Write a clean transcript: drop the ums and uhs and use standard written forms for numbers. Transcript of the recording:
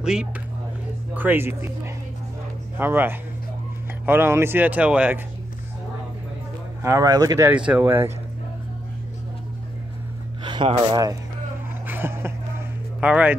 Leap, crazy feet. All right. Hold on, let me see that tail wag. All right, look at Daddy's tail wag. All right. All right,